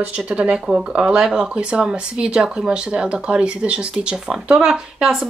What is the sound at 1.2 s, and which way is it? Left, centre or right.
Speech, centre.